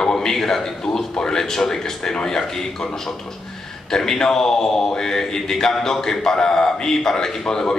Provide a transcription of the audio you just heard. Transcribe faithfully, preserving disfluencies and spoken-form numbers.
Mi gratitud por el hecho de que estén hoy aquí con nosotros. Termino eh, indicando que para mí, para el equipo de gobierno,